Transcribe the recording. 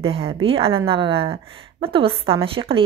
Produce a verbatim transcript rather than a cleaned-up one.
ذهبي على نار متوسطه، ماشي قليله.